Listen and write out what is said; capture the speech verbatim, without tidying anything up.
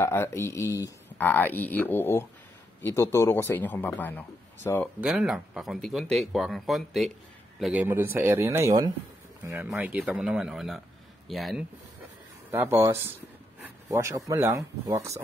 A, I, I, A, A, I, I, O, O. Ituturo ko sa inyo kung paano. So, ganun lang. Pakonti-konti, kuha kang konti, lagay mo dun sa area na yon. Ayan, makikita mo naman, oh, na yan. Tapos, wash off mo lang, wax.